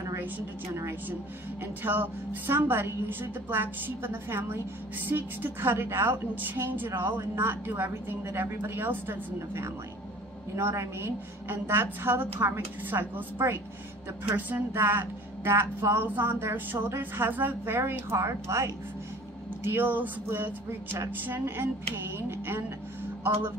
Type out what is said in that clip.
Generation to generation until somebody, usually the black sheep in the family, seeks to cut it out and change it all and not do everything that everybody else does in the family. You know what I mean? And that's how the karmic cycles break. The person that falls on their shoulders has a very hard life, deals with rejection and pain and all of